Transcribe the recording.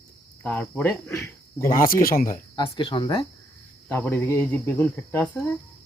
তারপরে আজকে সন্ধ্যায়? আজকে সন্ধ্যায়। তারপরে এদিকে এই যে বেগুন ক্ষেতটা আছে।